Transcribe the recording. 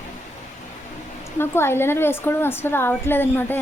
నాకు ఐలైనర్ వేసుకోవడం అసలు రావట్లేదు అనమాట.